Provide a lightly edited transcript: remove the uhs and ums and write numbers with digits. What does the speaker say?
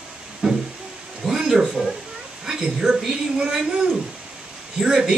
Wonderful! I can hear it beating when I move. Hear it beating.